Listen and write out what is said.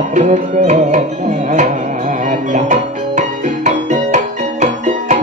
Rukuna.